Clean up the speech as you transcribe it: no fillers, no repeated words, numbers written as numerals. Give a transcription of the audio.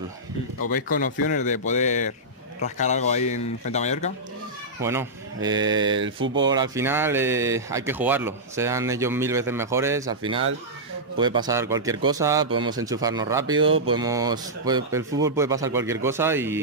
¿Os veis con opciones de poder rascar algo ahí en frente a Mallorca? Bueno, el fútbol al final hay que jugarlo, sean ellos mil veces mejores, al final puede pasar cualquier cosa, podemos enchufarnos rápido, el fútbol puede pasar cualquier cosa y.